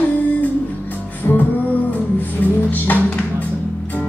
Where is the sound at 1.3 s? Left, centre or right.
Left.